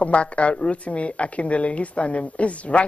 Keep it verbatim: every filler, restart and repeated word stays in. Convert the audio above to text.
Come back, uh, Rotimi Akindele, he's standing, he's right.